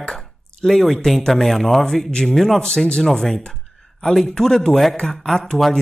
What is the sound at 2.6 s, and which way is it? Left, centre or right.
Speech, centre.